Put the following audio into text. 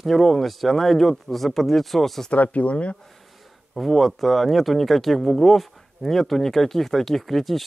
Неровностей. Она идет заподлицо со стропилами. Вот, нету никаких бугров, нету никаких таких критичных.